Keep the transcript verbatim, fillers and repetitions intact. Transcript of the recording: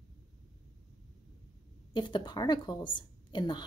If the particles in the